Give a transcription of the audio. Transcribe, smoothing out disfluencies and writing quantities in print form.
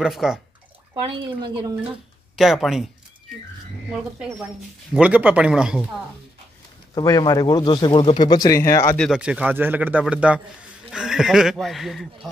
बर्फ का। पानी में गिरूंगी ना। क्या है पानी? गोलगप्पे के पानी में। गोलगप्पा पानी बनाओ। हाँ। तो भाई हमारे गोल दोस्त गोलगप्पे बच रहे हैं, आधे तो अक्षय खा जाए लगड़दा बड़दा।